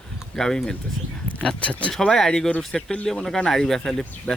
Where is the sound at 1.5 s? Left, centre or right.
Left.